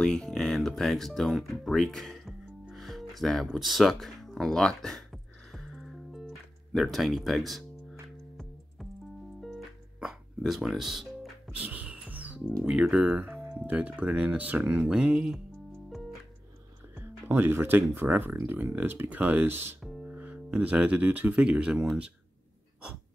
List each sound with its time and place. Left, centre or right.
0.0 s speech: centre
2.7 s music: centre
10.4 s speech: centre
11.6 s music: centre
12.6 s speech: centre
13.0 s speech: centre
14.9 s speech: centre
16.9 s speech: right
19.8 s music: centre
20.2 s speech: right